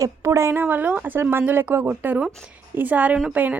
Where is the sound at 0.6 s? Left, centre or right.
Right.